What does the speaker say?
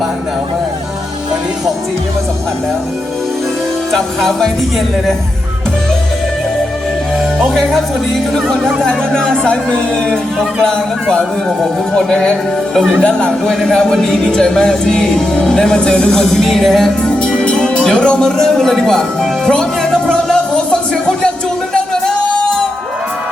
ปางหนาวมาก วันนี้ของจริงได้มาสัมผัสแล้ว จับขาไปนี่เย็นเลยนะ โอเคครับ สวัสดีทุกๆคนทักทายด้านหน้าซ้ายมือตรงกลางและขวามือของผมทุกคนนะฮะรวมถึงด้านหลังด้วยนะครับ วันนี้ดีใจมากที่ได้มาเจอทุกคนที่นี่นะฮะ เดี๋ยวเรามาเริ่มกันเลยดีกว่า พร้อมยังถ้าพร้อมแล้วขอฟังเสียงคนอยากจูบดังๆหน่อยนะ